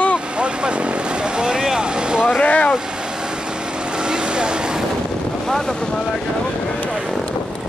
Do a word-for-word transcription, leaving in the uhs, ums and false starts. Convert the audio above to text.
Όλοι μας η πορεία. Ωραίος. Σταμάτα βρε μαλάκα, όχι.